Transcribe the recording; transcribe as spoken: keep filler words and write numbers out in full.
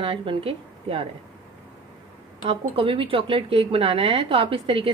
Ganache बनके तैयार है। आपको कभी भी चॉकलेट केक बनाना है तो आप इस तरीके।